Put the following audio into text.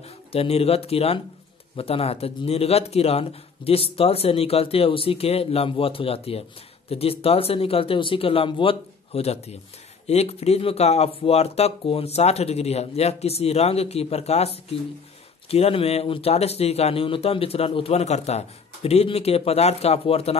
तो निर्गत किरण बताना है। तो निर्गत किरण जिस तल से निकलती है उसी के लंबवत हो जाती है। तो जिस तल से निकलती है उसी के लंबवत हो जाती है। एक प्रिज्म का अपवर्तक कोण 60 डिग्री है। यह किसी रंग की प्रकाश की किरण में 39 डिग्री का न्यूनतम विचलन उत्पन्न करता है। प्रिज्म के पदार्थ का अपवर्तनांक।